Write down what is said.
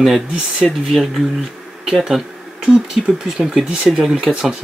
On est à 17,4, un tout petit peu plus même que 17,4 cm.